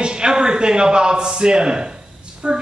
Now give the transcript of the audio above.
Everything about sin. It's